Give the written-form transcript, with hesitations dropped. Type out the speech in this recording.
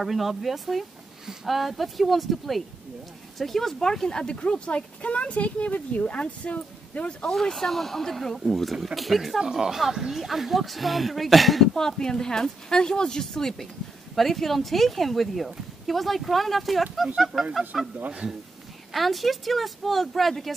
Obviously, but he wants to play. Yeah. So he was barking at the groups like, come on, take me with you. And so there was always someone on the group Ooh, they would carry who picks up the puppy and walks around the region with the puppy in the hands, and he was just sleeping. But if you don't take him with you, he was like running after you. I'm surprised he's so docile. And he's still a spoiled brat because